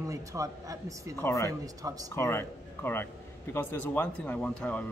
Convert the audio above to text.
Type atmosphere, that family type spirit. Correct. Because there's one thing I want to tell.